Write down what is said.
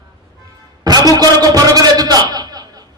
ప్రభు కొరకు పరుగులెత్తుతా.